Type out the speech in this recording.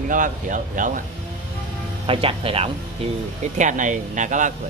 Các bác hiểu không ạ? Phải chặt phải lỏng. Thì cái then này là các bác.